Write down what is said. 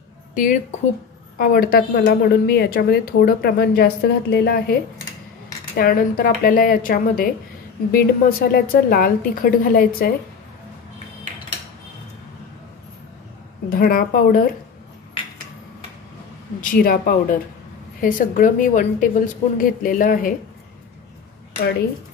तीळ खूप आवडतात मला, म्हणून मी याच्यामध्ये थोडं प्रमाण जास्त घातलेलं आहे. त्यानंतर आपल्याला याच्यामध्ये बिन मसाल्याचं लाल तिखट घालायचं आहे, धणा पावडर, जिरा पावडर, हे सगळं मी 1 टेबलस्पून घेतलेलं आहे. आणि